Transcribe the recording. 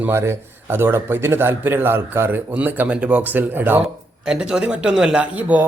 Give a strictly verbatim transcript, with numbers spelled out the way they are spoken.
അതോടൊപ്പം ഇതിന് താല്പര്യമുള്ള ആൾക്കാർ ഒന്ന് കമൻറ്റ് ബോക്സിൽ ഇടാം. എന്റെ ചോദ്യം മറ്റൊന്നുമല്ല, ഈ ബോ.